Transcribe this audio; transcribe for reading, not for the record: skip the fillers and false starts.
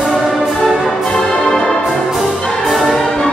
(no speech)